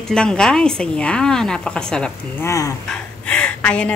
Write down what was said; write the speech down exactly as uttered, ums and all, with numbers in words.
Lang guys, ayan, napakasarap na. Ayan na.